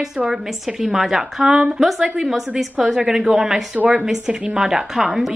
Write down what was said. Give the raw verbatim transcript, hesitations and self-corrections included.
Store, miss tiffany ma dot com. Most likely most of these clothes are going to go on my store, miss tiffany ma dot com.